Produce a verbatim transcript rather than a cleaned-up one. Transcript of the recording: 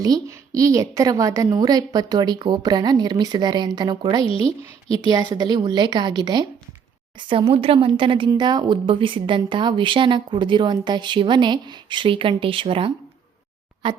ಈ ಎತ್ತರವಾದ ನೂರ ಇಪ್ಪತ್ತು ಅಡಿ ಗೋಪುರನ ನಿರ್ಮಿಸಿದ್ದಾರೆ ಅಂತಲೂ ಕೂಡ ಇಲ್ಲಿ ಇತಿಹಾಸದಲ್ಲಿ ಉಲ್ಲೇಖ ಆಗಿದೆ. ಸಮುದ್ರ ಮಂಥನದಿಂದ ಉದ್ಭವಿಸಿದ್ದಂತಹ ವಿಷನ ಕುಡಿದಿರುವಂಥ ಶಿವನೇ ಶ್ರೀಕಂಠೇಶ್ವರ.